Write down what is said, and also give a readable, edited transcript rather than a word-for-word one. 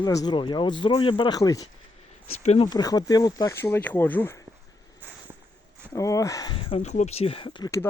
Здоров'я. А от здоров'я барахлить. Спину прихватило так, що ледь ходжу. О, он хлопці прикидають.